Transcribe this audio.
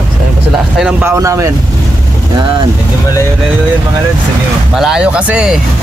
Ayun pa sila. Ayun ang baon namin. Yan. Medyo malayo-layo yun mga lods, sabi mo. Malayo kasi.